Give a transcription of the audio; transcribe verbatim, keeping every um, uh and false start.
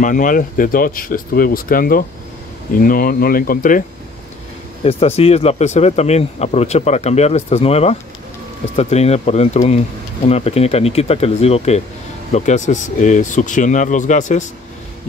Manual de Dodge estuve buscando y no, no la encontré. Esta sí es la P C B, también aproveché para cambiarla, esta es nueva. Esta tiene por dentro un, una pequeña caniquita que les digo que lo que hace es eh, succionar los gases.